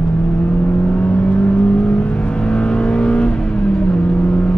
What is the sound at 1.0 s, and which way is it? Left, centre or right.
Vehicle, centre.